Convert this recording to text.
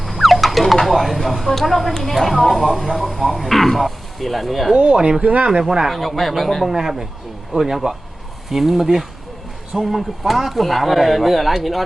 เปิดพัดลมมาทีนี้ แถมหัวหอมแถมผักหอม ทีละเนื้อ โอ้ อันนี้มันคืองามเลยพ่อน่ะ ยกมาให้เบิ่ง ยกมาเบิ่งนะครับนี่ เอิ้นหยังเกาะ หินมาดิ ทรงมันคือป้าคือหามาได้วะ เนื้อลายหินอ่อน